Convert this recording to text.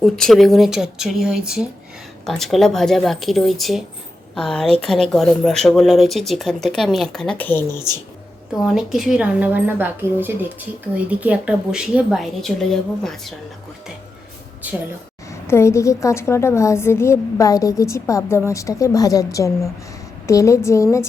উচ্ছে বেগুনের চচ্চড়ি হয়েছে, কাঁচকলা ভাজা বাকি রয়েছে, আর এখানে গরম রসগোল্লা রয়েছে, যেখান থেকে আমি একখানা খেয়ে নিয়েছি। তো অনেক কিছুই রান্না বান্না বাকি রয়েছে দেখছি। তো এদিকে একটা বসিয়ে বাইরে চলে যাব মাছ রান্না করতে। চলো। তো এইদিকে কাঁচকলাটা ভাজতে দিয়ে বাইরে গেছি পাবদা মাছটাকে ভাজার জন্য। তেলে যেই না।